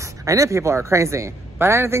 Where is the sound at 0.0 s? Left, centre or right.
Right.